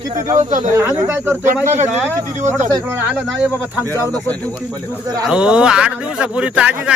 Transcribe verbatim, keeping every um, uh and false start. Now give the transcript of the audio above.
किती दिवस झाले? आम्ही काय करतोय माहिती का? घटना घडलेली किती दिवस झाले? मोटरसायकलवर आला ना, ए बाबा थांब, जाऊ नको, दोन तीन दूर जर आले अहो, आठ दिवसापूर्वी ताजी.